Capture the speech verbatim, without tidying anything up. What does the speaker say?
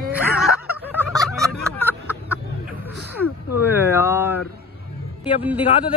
ओए यार ये अपनी दिखा तो दे।